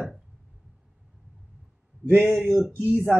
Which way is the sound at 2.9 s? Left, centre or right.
Right.